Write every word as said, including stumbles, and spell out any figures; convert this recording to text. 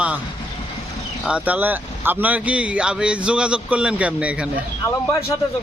আহ, তাহলে আপনারা কি আপনি যোগাযোগ করলেন কেমনে এখানে? আলম ভাইয়ের সাথে।